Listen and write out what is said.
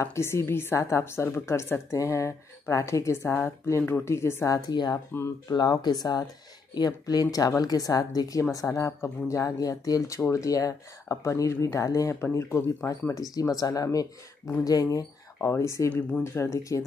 आप किसी भी साथ आप सर्व कर सकते हैं, पराठे के साथ, प्लेन रोटी के साथ, या आप पुलाव के साथ, या प्लेन चावल के साथ। देखिए मसाला आपका भूंजा गया, तेल छोड़ दिया है। अब पनीर भी डाले हैं, पनीर को भी 5 मिनट इसी मसाला में भूंजेंगे और इसे भी भूंज कर देखिए।